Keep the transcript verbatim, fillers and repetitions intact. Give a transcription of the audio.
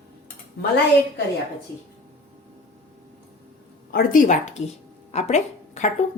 મલાઈ add કર્યા પછી અડધી વાટકી આપણે ખાટું.